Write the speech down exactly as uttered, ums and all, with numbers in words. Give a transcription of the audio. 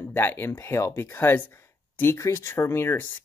That Impale, because decreased turn meter.